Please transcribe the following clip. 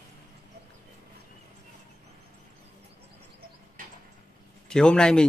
Thì hôm nay mình